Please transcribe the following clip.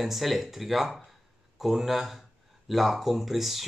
Elettrica con la compressione.